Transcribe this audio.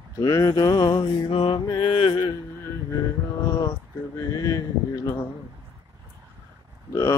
დღე და იღამე ატკბილა. და.